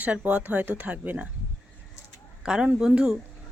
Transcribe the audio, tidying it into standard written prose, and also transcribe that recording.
আসার পথ হয়তো থাকবে না। কারণ বন্ধু,